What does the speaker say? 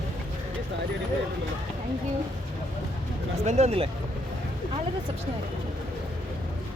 Thank you. Husband വന്നില്ലേ? ആള് reception വരും.